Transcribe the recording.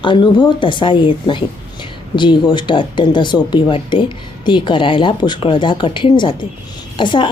अनुभव तसा येत नाही. जी गोष्ट अत्यंत सोपी वाटते ती करायला पुष्कळदा कठीण जाते. असा.